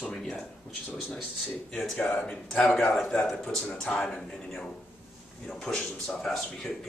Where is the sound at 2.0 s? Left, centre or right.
Left.